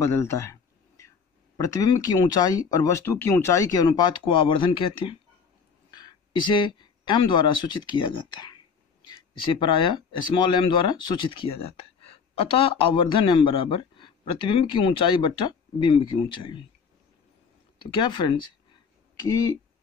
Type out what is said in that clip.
बदलता है। प्रतिबिंब की ऊंचाई और वस्तु की ऊंचाई के अनुपात को आवर्धन कहते हैं। इसे m द्वारा सूचित किया जाता है। इसे प्रायः स्मॉल m द्वारा सूचित किया जाता है। अतः आवर्धन m बराबर प्रतिबिंब की ऊंचाई बट्टा बिंब की ऊंचाई। तो क्या फ्रेंड्स कि